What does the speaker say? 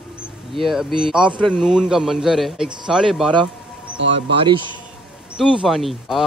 ये अभी आफ्टरनून का मंजर है, एक 12:30 और बारिश तूफानी।